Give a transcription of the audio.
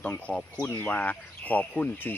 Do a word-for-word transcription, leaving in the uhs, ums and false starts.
ต้องขอบคุณว่าขอบคุณที่